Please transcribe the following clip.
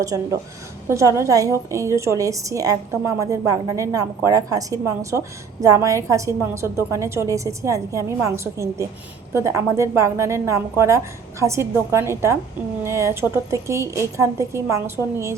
প্রচণ্ড। তো চলো যাই হোক, এই যে চলে এসেছি একদম আমাদের বাগনানের নাম করা খাসির মাংস, জামাইয়ের খাসির মাংসর দোকানে চলে এসেছি আজকে আমি মাংস কিনতে। তো আমাদের বাগনানের নাম করা খাসির দোকান এটা। ছোটোর থেকেই এইখান থেকেই মাংস নিয়ে।